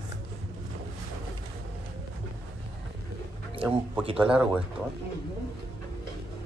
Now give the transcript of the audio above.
Es un poquito largo esto, ¿eh?